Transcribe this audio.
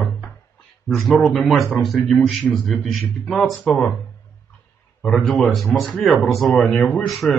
Международным мастером среди мужчин с 2015-го. Родилась в Москве, образование высшее.